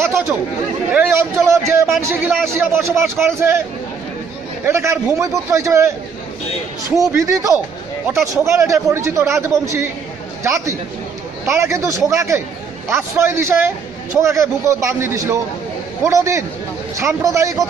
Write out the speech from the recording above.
অথচ এই অঞ্চলত যে মানসিগুলা আসিয়া বসবাস করেছে, এটাকার ভূমিপুত্র হিসেবে সুবিদিত, অর্থাৎ সোগার এটে পরিচিত রাজবংশী জাতি, তারা কিন্তু সোগাকে আশ্রয় দিছে, সোগাকে বুকত বান্ধি দিছিল। কোনোদিন সাম্প্রদায়িকতা।